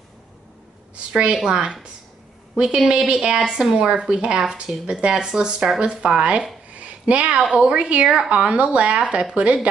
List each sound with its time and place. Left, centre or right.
1.1 s a woman's voice: centre
6.7 s a sound: right
7.5 s speech: right